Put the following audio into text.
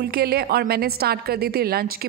के लिए और मैंने स्टार्ट कर दी थी लंच की।